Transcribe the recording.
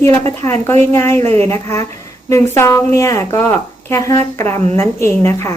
ที่รับประทานก็ง่ายๆเลยนะคะ1ซองเนี่ยก็แค่ 5 กรัมนั่นเองนะคะ